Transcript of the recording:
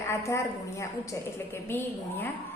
આધાર ગુણ્યા ઊંચાઈ, એટલે કે બી ગુણ્યા.